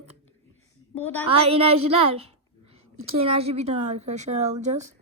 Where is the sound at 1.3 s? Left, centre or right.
Centre.